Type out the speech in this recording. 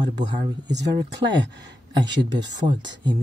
Buhari is very clear and should be followed.